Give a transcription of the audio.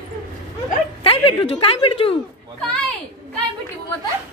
କାଇଁ ପିଟୁଛୁ, କାଇଁ ପିଟୁଛୁ? କାଇଁ ପିଟିବୁ ମତେ?